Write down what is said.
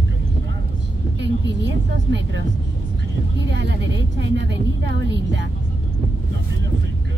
En 500 metros. Gira a la derecha en Avenida Olinda.